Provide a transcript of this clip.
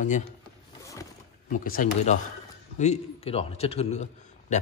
Nha. Một cái xanh một cái đỏ. Ý, cái đỏ nó chất hơn nữa. Đẹp.